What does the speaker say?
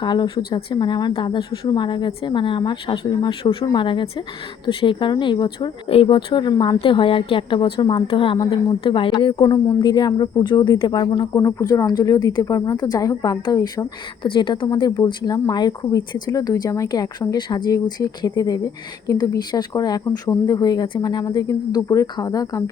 কাল অসুচ আছে, মানে আমার দাদা শ্বশুর মারা গেছে, মানে আমার শাশুড়ি মার শ্বশুর মারা গেছে। তো সেই কারণে এই বছর মানতে হয় আর কি, একটা বছর মানতে হয় আমাদের মধ্যে। বাইরের কোনো মন্দিরে আমরা পুজোও দিতে পারবো না, কোনো পুজোর অঞ্জলিও দিতে পারবো না। তো যাই হোক, বাদ দাও এইসব। তো যেটা তোমাদের বলছিলাম, মায়ের খুব ইচ্ছে ছিল দুই জামাইকে একসঙ্গে সাজিয়ে গুছিয়ে খেতে দেবে, কিন্তু বিশ্বাস করো এখন সন্ধে হয়ে গেছে, মানে আমাদের কিন্তু দুপুরে খাওয়া দাওয়া কমপ্লিট।